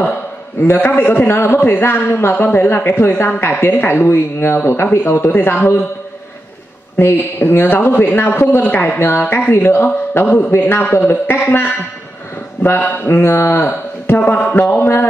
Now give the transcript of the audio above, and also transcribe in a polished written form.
Các vị có thể nói là mất thời gian, nhưng mà con thấy là cái thời gian cải tiến cải lùi của các vị còn tốn thời gian hơn. Thì giáo dục Việt Nam không cần cải cách gì nữa, giáo dục Việt Nam cần được cách mạng. Và theo con đó mới.